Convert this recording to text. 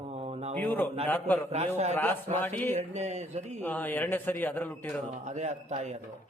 ನಾವು Pure Dorper. ನೀವು cross ಮಾಡಿ ಎರಡನೇ ಸರಿ. ಎರಡನೇ ಸರಿ ಅದ್ರಲ್ಲಿ ಹುಟ್ಟಿರೋದು. ಅದೇ ತಾಯಿ ಅದು.